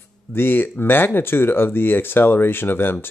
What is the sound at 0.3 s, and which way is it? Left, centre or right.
Speech, left.